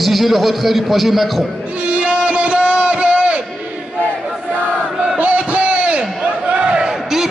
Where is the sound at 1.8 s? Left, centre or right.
Right.